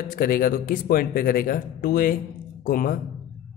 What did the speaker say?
touch करेगा तो किस पॉइंट पे करेगा, 2a,